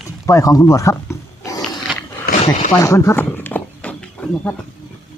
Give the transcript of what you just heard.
ปล่อยของตำรวจครับ ปล่อยเพิ่นครับ นี่ครับ